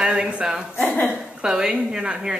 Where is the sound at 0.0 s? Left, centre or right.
Centre.